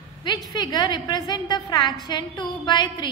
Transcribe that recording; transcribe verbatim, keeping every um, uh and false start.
Which figure represent the fraction two by three?